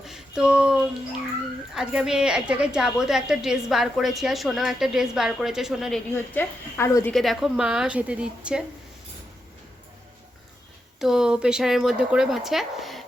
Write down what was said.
তো আজকে আমি এক জায়গায় যাবো, তো একটা ড্রেস বার করেছি আর সোনাও একটা ড্রেস বার করেছে, সোনা রেডি হচ্ছে। আর ওদিকে দেখো মা খেতে দিচ্ছে, তো প্রেশারের মধ্যে করে ভাজছে।